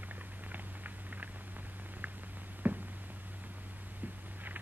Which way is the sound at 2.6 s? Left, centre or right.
Right.